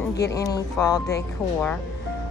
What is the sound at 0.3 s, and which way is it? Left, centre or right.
Speech, centre.